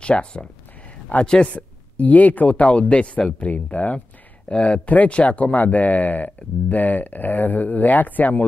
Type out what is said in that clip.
Ceasul. Ei căutau deci să-l prindă, trece acum de reacția.